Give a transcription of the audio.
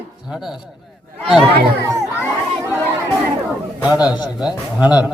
झाडाशिवाय राहणार कोण? झाडाशिवाय राहणार.